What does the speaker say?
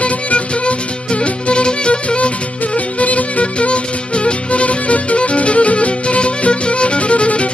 (no speech)